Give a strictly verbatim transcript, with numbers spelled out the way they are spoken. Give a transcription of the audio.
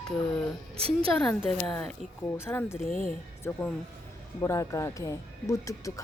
그 친절한 데가 있고 사람들이 조금 뭐랄까 이렇게 무뚝뚝.